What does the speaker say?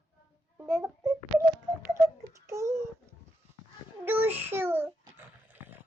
200।